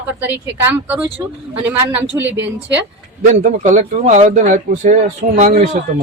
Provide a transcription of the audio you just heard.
તરીકે કામ કરું છું અને મારું નામ જુલીબેન છે. બેન, તમે કલેક્ટરમાં આવેદન આપ્યું છે, શું માંગણી છે તમારી?